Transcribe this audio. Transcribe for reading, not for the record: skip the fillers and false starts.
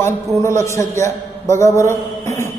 पान पूर्ण लक्षात घ्या. बघा बरं.